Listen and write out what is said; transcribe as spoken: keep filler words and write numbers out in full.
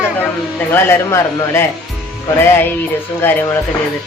നിങ്ങളെല്ലാരും മറന്നു അല്ലേ? കുറേ ആയി വീഡിയോസും കാര്യങ്ങളൊക്കെ ചെയ്തിട്ട്.